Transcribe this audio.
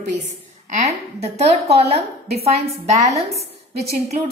Rupees. And the third column defines balance, which includes